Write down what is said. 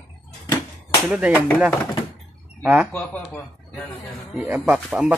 Sulod na yung bula. Ha? Ako. Yan. Iambak, paambak.